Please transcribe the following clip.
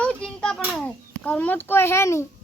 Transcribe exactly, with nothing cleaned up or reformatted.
ચિંતા પણ હે, કર્મ જ કોઈ હે નહીં.